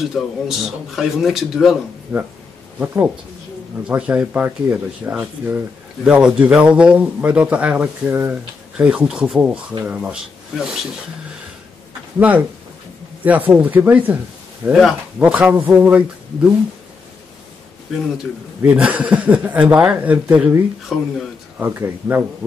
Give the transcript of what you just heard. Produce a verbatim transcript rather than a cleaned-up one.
Het al, anders ga je voor niks het duel aan. Ja, dat klopt. Dat had jij een paar keer, dat je eigenlijk uh, wel het duel won, maar dat er eigenlijk uh, geen goed gevolg uh, was. Ja, precies. Nou, ja, volgende keer beter. Hè? Ja. Wat gaan we volgende week doen? Winnen natuurlijk. Winnen. En waar? En tegen wie? Groningen uit. Oké, nou.